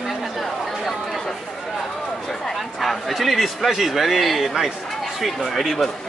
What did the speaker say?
Actually, this flesh is very nice, sweet, no, edible.